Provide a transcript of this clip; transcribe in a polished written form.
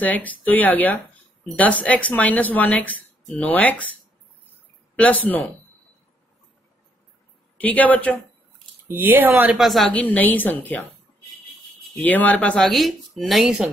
X, तो ये आ गया 10x minus 1x 9x plus 9। ठीक है बच्चों, ये हमारे पास आ गई नई संख्या, ये हमारे पास आ गई नई संख्या।